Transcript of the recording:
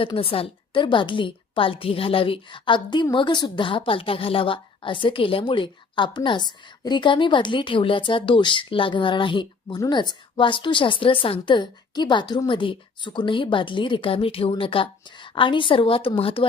नसाल तर बादली पालथी घालावी, अगदी मग सुद्धा पालथा घालावा. असं केल्यामुळे आपणास रिकामी बादली ठेवल्याचा दोष लागणार नाही. म्हणूनच वास्तुशास्त्र सांगतं की बाथरूममध्ये चुकूनही बादली रिकामी ठेवू नका. आणि सर्वात महत्त्वाचं.